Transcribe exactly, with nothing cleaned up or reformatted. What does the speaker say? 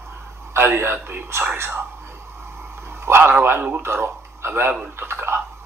Aad iyo aad bay u sarraysaa. Waxaa la rabaa in lagu daro abaabul dadka ah.